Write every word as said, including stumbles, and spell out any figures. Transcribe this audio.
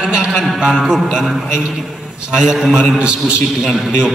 Ini akan bangkrut dan pailit. Saya kemarin diskusi dengan beliau.